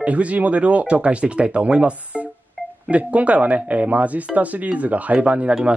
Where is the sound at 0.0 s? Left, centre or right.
Right.